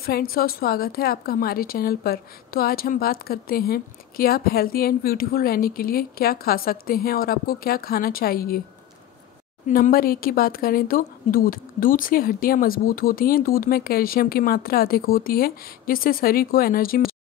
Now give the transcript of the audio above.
Friends, और स्वागत है आपका हमारे चैनल पर। तो आज हम बात करते हैं कि आप healthy and beautiful रहने के लिए क्या खा सकते हैं और आपको क्या खाना चाहिए। नंबर 1 की बात करें तो दूध। दूध से हड्डियां मजबूत होती हैं। दूध में कैल्शियम की मात्रा अधिक होती है, जिससे शरीर को एनर्जी।